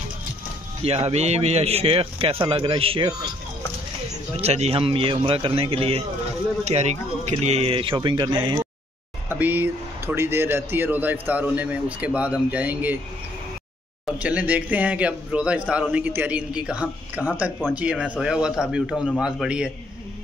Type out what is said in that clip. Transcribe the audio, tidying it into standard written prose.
या हबीब या शेख, कैसा लग रहा है शेख? अच्छा जी, हम ये उम्रा करने के लिए तैयारी के लिए ये शॉपिंग करने आए हैं। अभी थोड़ी देर रहती है रोज़ा इफ्तार होने में, उसके बाद हम जाएंगे। अब चलें देखते हैं कि अब रोज़ा इफ्तार होने की तैयारी इनकी कहाँ कहाँ तक पहुँची है। मैं सोया हुआ था, अभी उठा हूँ, नमाज़ पढ़ी है।